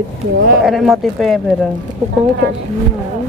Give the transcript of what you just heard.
Kok enek motife bareng. Pokoknya gak semua.